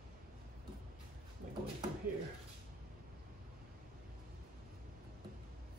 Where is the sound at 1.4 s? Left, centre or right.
Right.